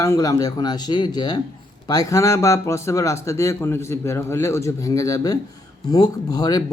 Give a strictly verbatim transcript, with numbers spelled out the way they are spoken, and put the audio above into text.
কারণগুলো আমরা এখন আসি যে পায়খানা বা প্রস্রাবের রাস্তা দিয়ে কোনো কিছু বের হলে উজু ভেঙে যাবে। মুখ ভরে।